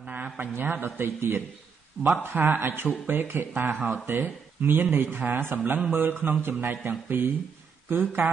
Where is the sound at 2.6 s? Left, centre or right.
Right.